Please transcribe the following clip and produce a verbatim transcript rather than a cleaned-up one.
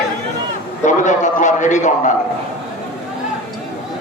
తొమ్మిదో తత్వాలు రెడీగా ఉండాలి.